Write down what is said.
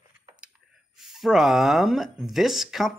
From this company.